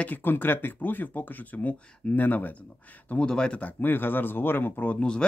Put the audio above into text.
Ніяких конкретних пруфів поки що цьому не наведено. Тому давайте так, ми зараз говоримо про одну з